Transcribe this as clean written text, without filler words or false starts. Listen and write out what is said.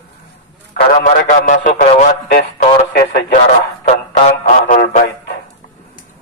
Karena mereka masuk lewat distorsi sejarah tentang Ahlul Bait.